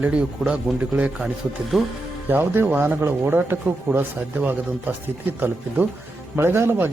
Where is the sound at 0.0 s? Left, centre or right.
Centre.